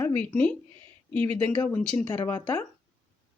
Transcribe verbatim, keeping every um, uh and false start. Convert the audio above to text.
వీటిని ఈ విధంగా ఉంచిన తర్వాత.